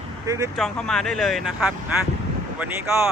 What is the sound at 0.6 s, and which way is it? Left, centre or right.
Speech, centre.